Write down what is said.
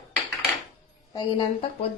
తగినంత.